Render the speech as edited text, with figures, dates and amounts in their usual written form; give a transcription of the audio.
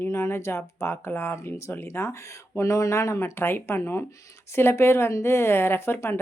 ஜென்யூனான job பார்க்கலாம் அப்படின்னு சொல்லி தான் ஒன்று ஒன்றா நம்ம ட்ரை பண்ணோம். சில பேர் வந்து ரெஃபர் பண்ணுற.